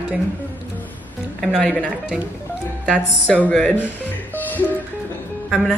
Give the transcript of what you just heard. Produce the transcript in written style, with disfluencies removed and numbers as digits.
Acting. I'm not even acting. That's so good. I'm gonna